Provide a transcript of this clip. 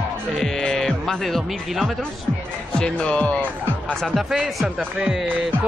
Más de 2000 kilómetros, yendo a Santa Fe, Santa Fe,